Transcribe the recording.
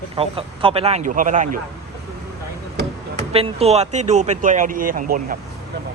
เขาเข้าไปล่างอยู่เข้าไปล่างอยู่ เป็นตัวที่ดูเป็นตัว LDA ข้างบนครับ